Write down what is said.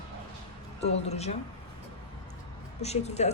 Dolduracağım. Bu şekilde.